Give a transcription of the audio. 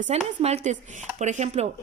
Sean esmaltes, por ejemplo,